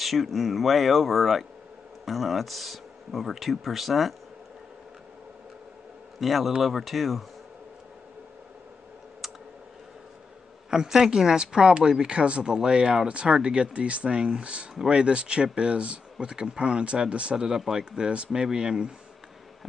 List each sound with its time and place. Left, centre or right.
0.0 s speech: centre
6.1 s a man's voice: centre
10.7 s speech: centre
17.5 s speech: centre